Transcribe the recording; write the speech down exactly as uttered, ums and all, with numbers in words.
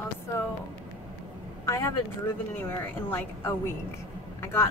Also, I haven't driven anywhere in like a week. I got